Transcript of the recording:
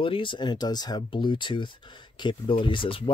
And it does have Bluetooth capabilities as well.